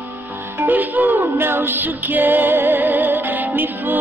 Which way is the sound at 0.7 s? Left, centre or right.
Right.